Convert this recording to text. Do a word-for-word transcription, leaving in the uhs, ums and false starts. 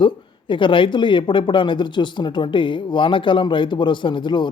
ఇక రైతులు ఎప్పుడెప్పుడు అని ఎదురు చూస్తున్నటువంటి వానాకాలం రైతు భరోసా నిధులు.